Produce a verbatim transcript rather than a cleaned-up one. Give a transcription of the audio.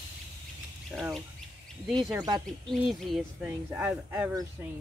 So these are about the easiest things I've ever seen.